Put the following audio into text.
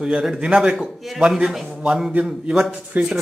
2 ದಿನ ಬೇಕು. ಒಂದಿನ ಇವತ್ತು ಫಿಲ್ಟರ್.